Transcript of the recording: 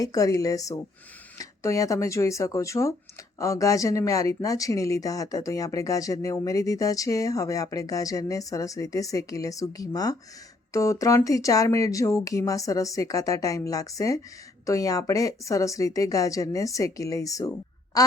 કરી લેશું. તો અહીંયા તમે જોઈ શકો છો, ગાજરને મેં આ રીતના છીણી લીધા હતા. તો અહીંયા આપણે ગાજરને ઉમેરી દીધા છે. હવે આપણે ગાજરને સરસ રીતે શેકી લેશું ઘીમાં. તો 3થી 4 મિનિટ જેવું ઘીમાં સરસ શેકાતા ટાઈમ લાગશે. તો અહીંયા આપણે સરસ રીતે ગાજરને શેકી લઈશું. આ